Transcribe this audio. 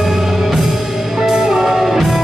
(no speech)